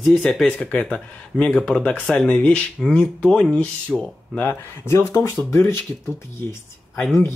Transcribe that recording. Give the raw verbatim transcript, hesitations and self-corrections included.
Здесь опять какая-то мега парадоксальная вещь, ни то, ни сё. Да? Дело в том, что дырочки тут есть. Они